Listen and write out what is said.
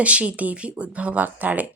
ದೇವಿ ಉದ್ಭವವಾಗ್ತಾಳೆ.